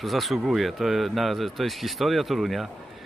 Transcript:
Zasługuje. To jest historia Torunia.